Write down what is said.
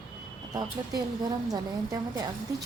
आता आपलं तेल गरम झालं आहे आणि त्यामध्ये अगदी.